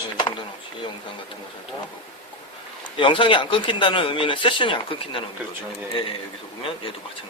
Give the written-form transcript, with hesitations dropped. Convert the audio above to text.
중단 없이 영상 같은 것을 돌아보고 있고. 영상이 안 끊긴다는 의미는 세션이 안 끊긴다는 의미거든요. 그렇죠, 예. 예, 여기서 보면 얘도 마찬가지.